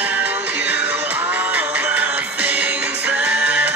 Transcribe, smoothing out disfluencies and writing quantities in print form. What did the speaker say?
Tell you all the things that.